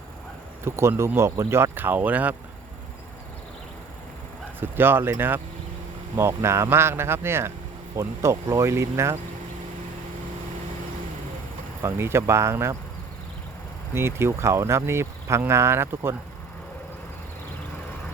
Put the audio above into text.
ทุกคนดูหมอกบนยอดเขานะครับ สุดยอดเลยนะครับ หมอกหนามากนะครับเนี่ยฝนตกโรยลินนะครับ ฝั่งนี้จะบางนะครับ นี่ทิวเขานะครับนี่พังงานะครับทุกคน